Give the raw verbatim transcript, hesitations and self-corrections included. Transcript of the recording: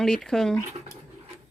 ลิตรครึ่ง